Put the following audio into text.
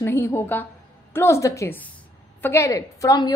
नहीं होगा। Close the case, forget it from.